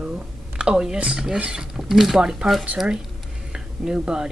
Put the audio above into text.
Oh, yes, yes. New body part, sorry. New body.